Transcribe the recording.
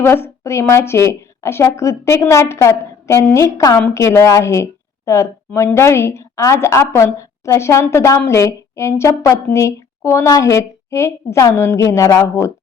दिवस प्रेमाचे अशा कित्येक नाटकात त्यांनी काम केलं आहे. तर मंडळी, आज आपण प्रशांत दामले यांच्या पत्नी कोण आहेत हे जाणून घेणार आहोत.